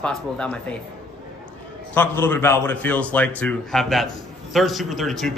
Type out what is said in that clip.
Possible without my faith. Talk a little bit about what it feels like to have that third Super 32.